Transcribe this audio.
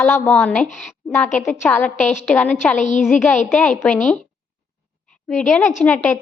బాగున్నాయి. నాకైతే చాలా టేస్ట్గాను చాలా ఈజీగా అయితే అయిపోయినాయి. వీడియో నచ్చినట్టయితే.